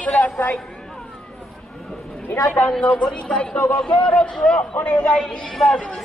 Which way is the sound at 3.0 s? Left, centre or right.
Centre.